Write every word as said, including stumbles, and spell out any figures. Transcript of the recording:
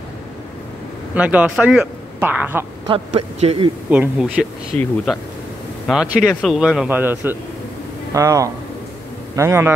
那个三月八号，台北捷运文湖线西湖站，然后七点十五分的发车是，还有南港的。